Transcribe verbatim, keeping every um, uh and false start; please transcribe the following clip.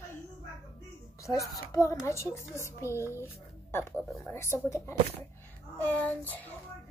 First of all, my cheeks needs to be up a little bit more, so we're gonna add more. And.